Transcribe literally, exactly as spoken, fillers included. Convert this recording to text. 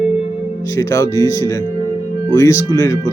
সেটাও দিয়েছিলেন ওই স্কুলের।